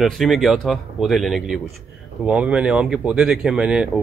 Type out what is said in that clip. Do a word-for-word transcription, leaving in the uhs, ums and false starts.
Nursery में गया था पौधे लेने के लिए कुछ, तो वहाँ पे मैंने आम के पौधे देखे। मैंने।